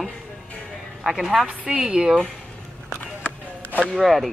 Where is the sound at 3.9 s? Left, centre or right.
Centre.